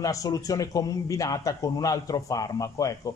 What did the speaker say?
Soluzione combinata con un altro farmaco. Ecco.